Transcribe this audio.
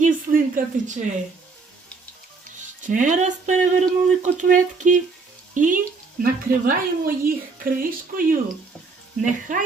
Слинка тече. Ще раз перевернули котлетки і накриваємо їх кришкою. Нехай.